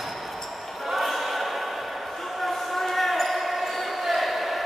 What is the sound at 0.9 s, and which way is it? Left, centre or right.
Basketball bounce, centre.